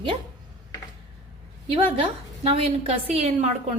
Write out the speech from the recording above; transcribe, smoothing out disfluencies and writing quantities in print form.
ಇವಾಗ ನಾವೇನು ಕಸಿ ಏನು ಮಾಡ್ಕೊಂಡು.